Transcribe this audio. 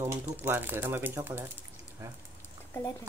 นมทุกวันแต่ทำไมเป็นช็อกโกแลตฮะ ช็อกโกแลต